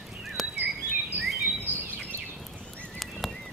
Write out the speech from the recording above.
(no speech)